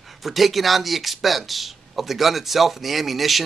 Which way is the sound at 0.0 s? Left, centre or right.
Centre.